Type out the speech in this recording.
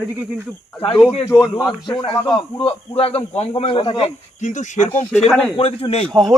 চারিদিকে কিন্তু চারিদিকে লোকজন, মানুষের লোকজন একদম সমাগম। পুরো পুরো একদম গমগমে হয়ে থাকে, কিন্তু সেরকম সেখানে কোনো কিছু নেই। শহর।